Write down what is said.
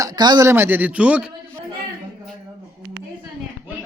काय झालं माहिती आहे ती चूक?